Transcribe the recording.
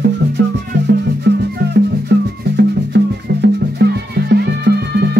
(no speech)